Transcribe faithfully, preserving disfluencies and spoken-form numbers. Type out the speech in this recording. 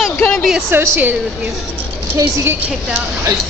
Not gonna be associated with you in case you get kicked out.